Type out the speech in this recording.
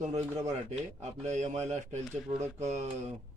रवींद्र बराटे. आपल्या MI लाईफस्टाईलचे product.